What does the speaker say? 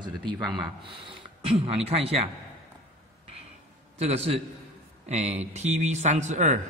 子的地方嘛。啊，你看一下，这个是TV 3之2。